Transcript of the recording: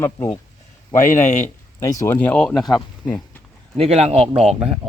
มาปลูก ไว้ในสวนเฮียโอะนะครับนี่กำลังออกดอกนะฮะ